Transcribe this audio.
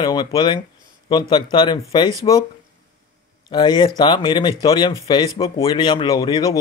O me pueden contactar en Facebook. Ahí está, mire mi historia en Facebook, William Lourido.